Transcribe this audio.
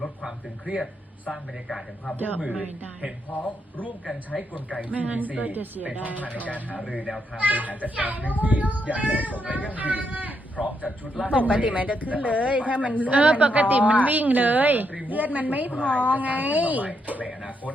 ลดความตึงเครียด สร้างบรรยากาศแห่งความร่วมมือ เห็นพ้องร่วมกันใช้กลไก ไม่งั้นก็จะเสียดาย เป็นช่องทางในการหารือแนวทางบริหารจัดการพื้นที่อย่างเหมาะสมและยั่งยืนพร้อมจัดชุดลาด ปกติมันจะขึ้นเลย ถ้ามันเลือด เออ ปกติมันวิ่งเลย เลือดมันไม่พอไง ในอนาคต